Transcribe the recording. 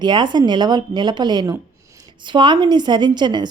ధ్యాస నిలపలేను. స్వామిని.